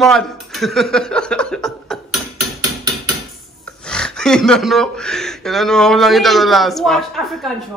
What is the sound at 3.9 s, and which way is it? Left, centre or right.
Speech, centre.